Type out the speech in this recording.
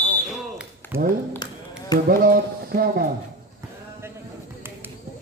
Poin 11 sama.